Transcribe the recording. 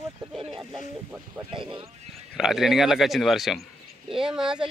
కొట్టుకుపోయినాయి, అట్లన్నీ పొట్టు పొట్టు అయినాయి. రాత్రి ఎన్ని గంటలకు వచ్చింది వర్షం? ఏం ఆశ.